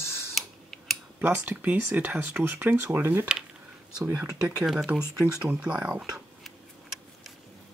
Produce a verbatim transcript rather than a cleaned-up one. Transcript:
Plastic piece, it has two springs holding it, so we have to take care that those springs don't fly out.